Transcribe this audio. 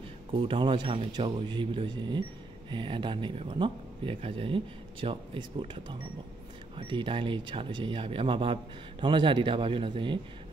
ကို download ချမယ် job ကိုရွေးပြီးလို့ရှိရင်enter နှိပ်မယ်ပေါ့နော်။ပြီးတဲ့အခါကျရင် job export ထွက်သွားမှာပေါ့။ဒီအတိုင်းလေးချလို့ရှိရင်ရပြီ။အမှဘာ download ချ data ဘာဖြစ်လဲဆိုရင်။